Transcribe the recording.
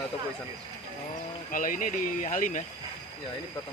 Toko Isan. Oh, kalau ini di Halim ya? Ya, ini pertama.